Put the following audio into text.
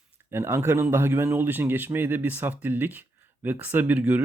Yani Ankara'nın daha güvenli olduğu için geçmeyi de bir saf dillik ve kısa bir görüş.